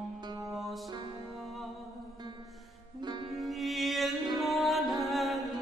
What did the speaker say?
Lo sai,